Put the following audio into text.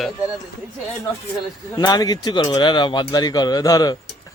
না, আমি কিচ্ছু করবো না, মাতবাড়ি করবো, ধরো।